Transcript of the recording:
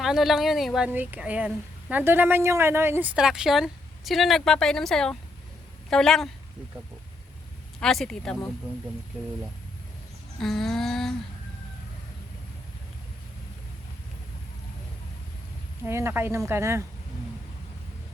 Ano lang yun eh, 1 week. Ayan. Nandun naman yung ano, instruction. Sino nagpapainom sa'yo? Ikaw lang. Tita po. Ah, si tita mo. Nandun po yung gamot kay Lola. Mm. Ngayon, nakainom ka na. Mm.